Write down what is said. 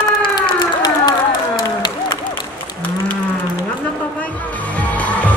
ลำดับต่อไปค่ะ